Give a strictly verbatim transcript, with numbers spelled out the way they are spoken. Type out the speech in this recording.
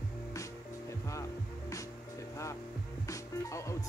Hip hop, hip hop. O O.